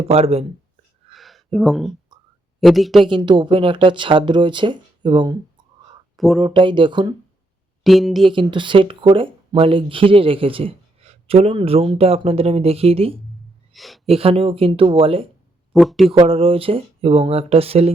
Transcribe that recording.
পারবেন। এবং এদিকটায় কিন্তু ওপেন একটা ছাদ রয়েছে এবং পুরোটাই দেখুন টিন দিয়ে কিন্তু সেট করে মালিক ঘিরে রেখেছে। চলুন রুমটা আপনাদের আমি দেখিয়ে দিই। এখানেও কিন্তু ওয়ালে পট্টি করা রয়েছে এবং একটা সেলিং।